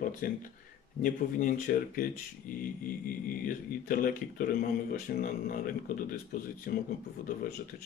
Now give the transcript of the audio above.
Pacjent nie powinien cierpieć i te leki, które mamy właśnie na rynku do dyspozycji, mogą powodować, że te